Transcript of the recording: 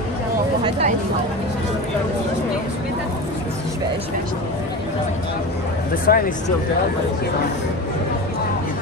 The sign is still there, but.